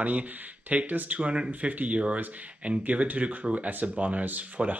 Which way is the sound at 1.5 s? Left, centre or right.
Right.